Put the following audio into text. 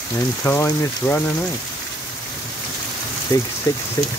And time is running out. Big 6 6.